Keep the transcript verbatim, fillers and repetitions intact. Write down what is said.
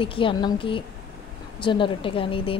అన్నంకి జొన్న రొట్టె కానీ దేని.